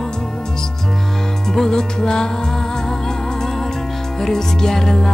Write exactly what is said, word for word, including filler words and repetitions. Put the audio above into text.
Bulutlar, rüzgarlar.